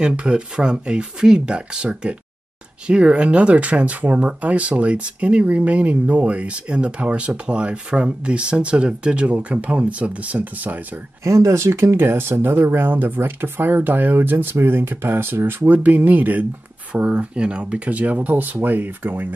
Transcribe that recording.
input from a feedback circuit. Here, another transformer isolates any remaining noise in the power supply from the sensitive digital components of the synthesizer. And as you can guess, another round of rectifier diodes and smoothing capacitors would be needed for, because you have a pulse wave going.